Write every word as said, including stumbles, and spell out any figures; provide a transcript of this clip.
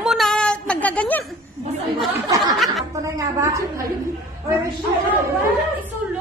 Mo na naggaganyan. Ito na nga ba? Oy,